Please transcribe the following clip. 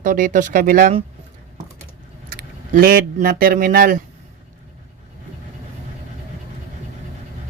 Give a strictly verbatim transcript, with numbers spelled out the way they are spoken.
To dito sa kabilang lead na terminal.